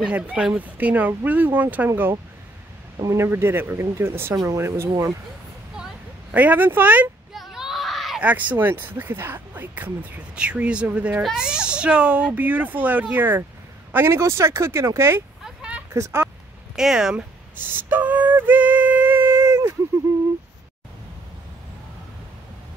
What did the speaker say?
We had planned with Athena a really long time ago, and we never did it. We were going to do it in the summer when it was warm. Are you having fun? Yeah. Excellent. Look at that light coming through the trees over there. It's so beautiful out here. I'm going to go start cooking, okay? Okay. Because I am starving.